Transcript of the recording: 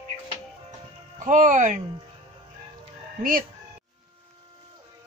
Corn. Meat.